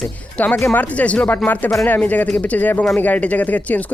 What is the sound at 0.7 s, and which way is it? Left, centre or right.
Speech, left.